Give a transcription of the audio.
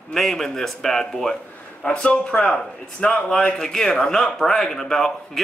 Naming this bad boy. I'm so proud of it. It's not like, again, I'm not bragging about